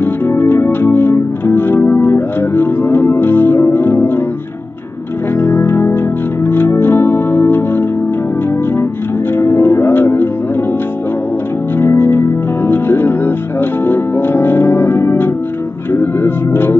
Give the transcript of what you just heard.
Riders on the storm. Riders on the storm. Into this house we're born. Into this world.